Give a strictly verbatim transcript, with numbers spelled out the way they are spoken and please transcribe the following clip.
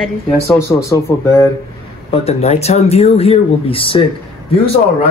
Yeah, it's also a sofa bed. But the nighttime view here will be sick. View's alright.